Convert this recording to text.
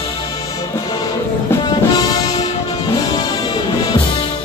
(no speech)